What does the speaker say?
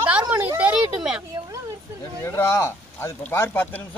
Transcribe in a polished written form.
கவர்மெண்ட்டுக்கு தெரியட்டுமே. எடுறா, அது இப்போ பாரு 10 நிமிஷம்.